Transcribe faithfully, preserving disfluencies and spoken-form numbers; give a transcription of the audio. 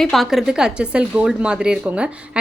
பார்க்குறதுக்கு அச்சசல் கோல்டு மாதிரி இருக்குங்க.